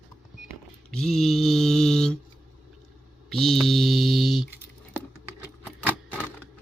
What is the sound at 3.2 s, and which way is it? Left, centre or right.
Mantra, centre.